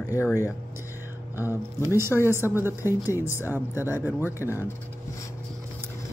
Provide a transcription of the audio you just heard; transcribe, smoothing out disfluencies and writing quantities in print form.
Area. Let me show you some of the paintings that I've been working on.